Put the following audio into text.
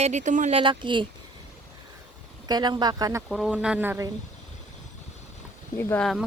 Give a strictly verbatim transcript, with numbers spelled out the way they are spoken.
Dito mga lalaki. Kailang baka na corona na rin. 'Di ba?